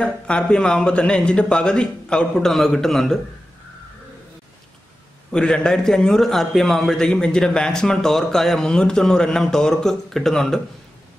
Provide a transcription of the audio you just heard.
RPM ആകുമ്പോൾ തന്നെ എഞ്ചിന്റെ പകുതി ഔട്ട്പുട്ട് നമുക്ക് കിട്ടുന്നുണ്ട്. ഒരു 2500 RPM ആകുമ്പോഴത്തേക്കും എഞ്ചിന്റെ മാക്സിമം ടോർക്കായ 390 NM torque കിട്ടുന്നുണ്ട്.